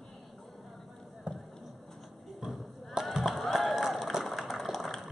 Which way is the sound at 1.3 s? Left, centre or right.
Right.